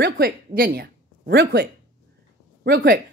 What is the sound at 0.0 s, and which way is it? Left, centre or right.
A woman's voice, right.